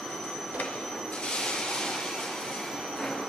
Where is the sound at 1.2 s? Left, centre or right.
Centre.